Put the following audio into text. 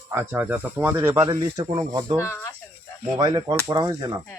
আচ্ছা আচ্ছা, তা তোমাদের এবারের লিস্টে কোনো ঘরদোর না, আসেনি। মোবাইলে কল করা হয়েছে না? হ্যাঁ।